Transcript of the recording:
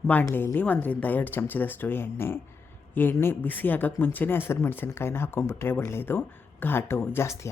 ಬಾಣಲೆಯಲ್ಲಿ 1ರಿಂದ 2 ಚಮಚದಷ್ಟು ಎಣ್ಣೆ. ಎಣ್ಣೆ ಬಿಸಿ ಆಗೋಕ್ಕೆ ಮುಂಚೆನೇ ಹಸಿರು ಮೆಣಸಿನ್ಕಾಯಿನ ಹಾಕ್ಕೊಂಡ್ಬಿಟ್ರೆ ಒಳ್ಳೆಯದು, ಘಾಟು ಜಾಸ್ತಿ.